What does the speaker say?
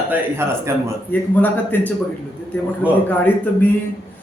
आता ह्या रस्त्यांमुळे. एक मुलाखत त्यांची बघितली होती, ते म्हटलं की गाडीत मी.